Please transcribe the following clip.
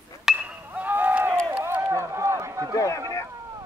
Get down.